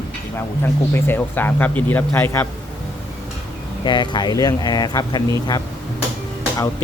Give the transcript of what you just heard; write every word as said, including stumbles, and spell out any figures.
ทีมงานอู่ช่างคุกเพเสหกสามครับ ยินดีรับใช้ครับ แก้ไขเรื่องแอร์ครับคันนี้ครับ เอา